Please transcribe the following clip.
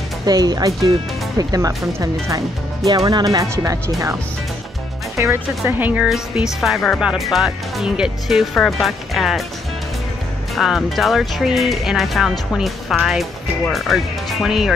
I do pick them up from time to time. Yeah, we're not a matchy-matchy house. My favorite sets of hangers, these five are about $1. You can get two for $1 at Dollar Tree, and I found 25 for, or 20 or